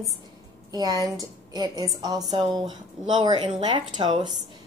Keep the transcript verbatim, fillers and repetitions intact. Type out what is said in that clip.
And it is also lower in lactose.